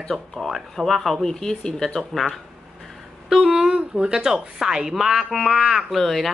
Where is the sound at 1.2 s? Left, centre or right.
Centre.